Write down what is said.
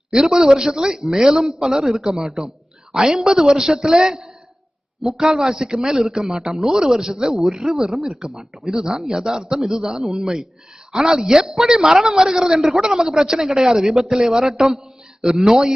20 வருஷத்துல மேலும் பலர் இருக்க மாட்டோம். 50 வருஷத்துல முக்கால்வாசிக்கு மேல் இருக்க மாட்டோம். 100 வருஷத்துல ஒருவரும் இருக்க மாட்டோம். இதுதான் யதார்த்தம், இதுதான் உண்மை. ஆனால் எப்படி மரணம் வருகிறது என்று கூட நமக்கு பிரச்சனை கிடையாது. விபத்திலே வரட்டும், நோய்.